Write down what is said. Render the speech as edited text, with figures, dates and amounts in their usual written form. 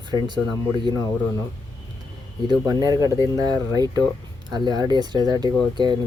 Friends, ನಮ್ಮ ಹುಡುಗಿನೂ ಅವರೂ. ಇದು ಬನ್ನೇರುಘಟ್ಟದಿಂದ ರೈಟು, ಅಲ್ಲಿ RDS ರೆಸಾರ್ಟಿಗೆ ಹೋಗೋಕ್ಕೆ.